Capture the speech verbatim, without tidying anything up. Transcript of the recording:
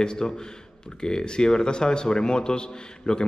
Esto, porque si de verdad sabes sobre motos, lo que